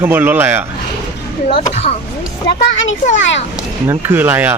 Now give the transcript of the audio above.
ข้างบนรถอะไรอ่ะ รถของ แล้วก็อันนี้คืออะไรอ่ะ นั่นคืออะไรอ่ะ